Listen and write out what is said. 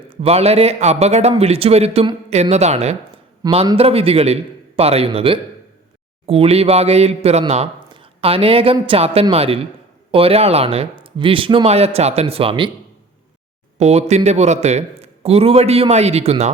വളരെ അപകടം വിളിച്ചു വരുത്തും എന്നതാണ് മന്ത്രവിധികളിൽ പറയുന്നത്. കൂളിവാകയിൽ പിറന്ന അനേകം ചാത്തന്മാരിൽ ഒരാളാണ് വിഷ്ണുമായ ചാത്തൻ സ്വാമി. പോത്തിന്റെ പുറത്ത് കുറുവടിയുമായിരിക്കുന്ന.